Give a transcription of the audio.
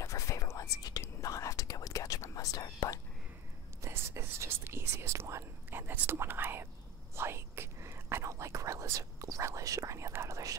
Whatever favorite ones. You do not have to go with ketchup and mustard, but this is just the easiest one, and it's the one I like. I don't like relish or any of that other shit.